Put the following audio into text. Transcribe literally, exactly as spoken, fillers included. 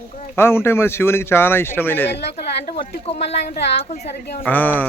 ఆ, ఉంటాయి మరి, శివునికి చాలా ఇష్టమైనది. ఎల్లో కలర్ అంటే ఒట్టి కొమ్మల్లాగా ఉంటాయి, ఆకులు సరిగ్గా. ఆ.